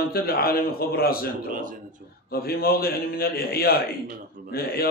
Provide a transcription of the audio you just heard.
لعالم خبرة زنتو. وفي موضع من الإحياء. الإحياء.